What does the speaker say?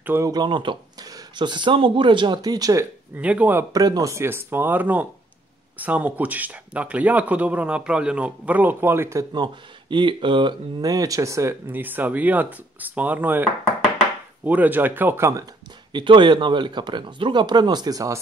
To je uglavnom to. Što se samog uređaja tiče, njegova prednost je stvarno samo kućište. Dakle, jako dobro napravljeno, vrlo kvalitetno i neće se ni savijat, stvarno je uređaj kao kamen. I to je jedna velika prednost. Druga prednost je.